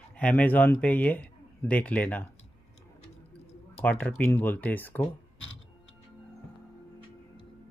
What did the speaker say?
Amazon पे ये देख लेना, क्वार्टर पिन बोलते हैं इसको।